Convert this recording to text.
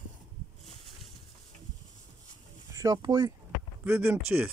Și apoi vedem ce este.